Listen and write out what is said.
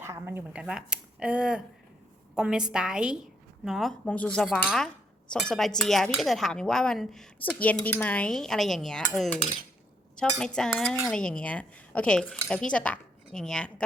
ถามมันอยู่เหมือนกันว่า เออ Come stai เนาะ Bonjour ça va สุขสบายเจีย พี่ก็จะถามอยู่ว่ามันรู้สึกเย็นดีไหมอะไรอย่างเงี้ย เออ ชอบไหมจ้าอะไรอย่างเงี้ย โอเค เดี๋ยวพี่จะตักอย่างเงี้ย